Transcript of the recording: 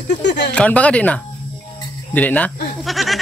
Kaon pa ka di na? Dili na?